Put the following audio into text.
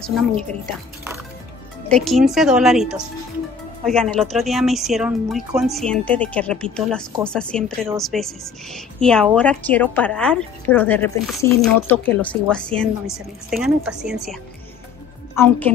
Es una muñequerita de 15 dolaritos. Oigan, el otro día me hicieron muy consciente de que repito las cosas siempre dos veces. Y ahora quiero parar, pero de repente sí noto que lo sigo haciendo, mis amigas. Ténganme paciencia. Aunque